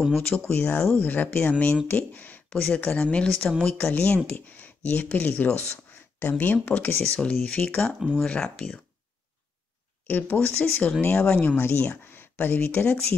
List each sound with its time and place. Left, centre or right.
0.1 s speech: centre
10.0 s speech: left
11.0 s speech: left